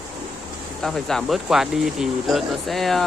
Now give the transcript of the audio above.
Chúng ta phải giảm bớt quạt đi thì lợn nó sẽ.